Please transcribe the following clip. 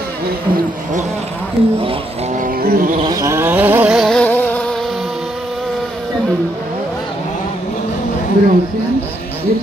1, 2, 3, 7. Bra.